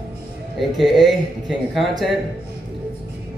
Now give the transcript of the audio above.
AKA the King of Content.